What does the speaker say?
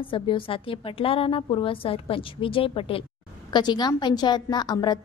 સભ્યો સાથે પટલારાના પૂર્વ સરપંચ વિજય પટેલ, કચીગામ પંચાયતના અમરત.